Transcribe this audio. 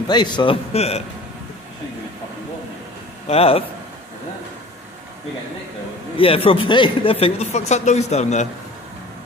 Bass, huh? I have. Is it? We get nicked though, wouldn't we? Yeah, probably. They think, what the fuck's that noise down there?